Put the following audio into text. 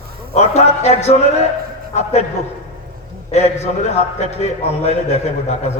অর্থাৎ একজনের হাত কাটবো, একজনের হাত কাটলে অনলাইনে দেখাবো ঢাকা।